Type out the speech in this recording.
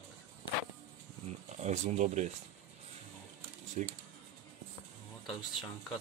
A zoom dobry jest. Cyk. No, ta lustrzanka.